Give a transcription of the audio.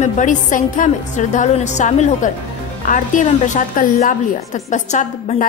बड़ी संख्या में श्रद्धालुओं ने शामिल होकर आरती एवं प्रसाद का लाभ लिया। तत्पश्चात भंडारे।